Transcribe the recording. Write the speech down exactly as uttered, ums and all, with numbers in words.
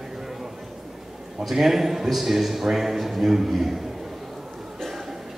Once again, this is Brand New You.